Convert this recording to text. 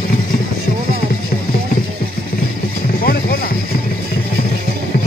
16.75।